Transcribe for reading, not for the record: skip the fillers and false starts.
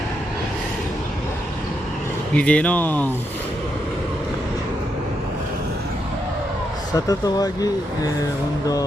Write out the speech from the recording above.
ಇದೇನೋ ಸತತವಾಗಿ ಒಂದು.